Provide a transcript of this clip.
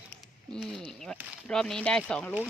นี่รอบนี้ได้สองลูก